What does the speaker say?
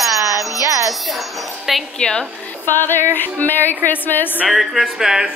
Yes. Thank you. Father, Merry Christmas. Merry Christmas.